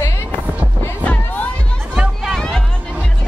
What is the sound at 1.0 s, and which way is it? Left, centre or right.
Music, left.